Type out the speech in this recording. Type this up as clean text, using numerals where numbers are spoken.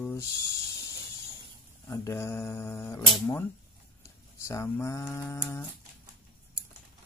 Terus ada lemon sama.